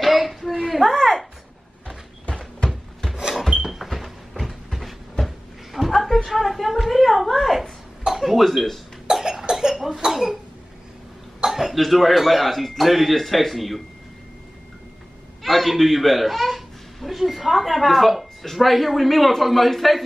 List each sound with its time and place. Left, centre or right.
0.0 s a sound: centre
0.9 s speech: centre
3.3 s a sound: centre
3.9 s a sound: centre
5.2 s cat: centre
6.3 s a woman's voice: centre
9.0 s cough: right
9.8 s a child's voice: centre
11.4 s cough: centre
11.7 s a woman's voice: centre
15.4 s a man's voice: centre